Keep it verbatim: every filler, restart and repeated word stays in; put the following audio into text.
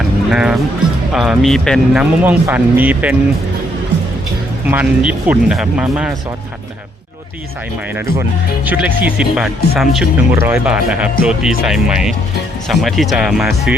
น้ำเอ่อมีเป็นน้ำมะม่วงปั่นมีเป็น มันญี่ปุ่นนะครับ มาม่าซอสผัดนะครับ โรตีสายไหมนะทุกคนชุดเล็ก สี่สิบ บาทสามชุด ร้อย บาทนะครับ โรตีสายไหม สามารถที่จะมาซื้อ